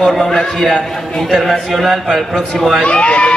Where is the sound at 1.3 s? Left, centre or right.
Centre.